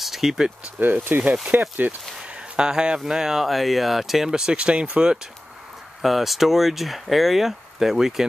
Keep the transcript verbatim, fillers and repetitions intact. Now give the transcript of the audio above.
Keep it, uh, to have kept it. I have now a uh, ten by sixteen foot uh, storage area that we can.